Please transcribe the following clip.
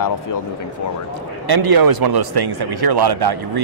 Battlefield moving forward. MDO is one of those things that we hear a lot about. You read